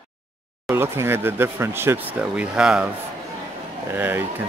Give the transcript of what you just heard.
We're looking at the different ships that we have. You can